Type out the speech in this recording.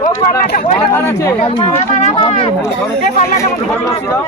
এটা কার আছে?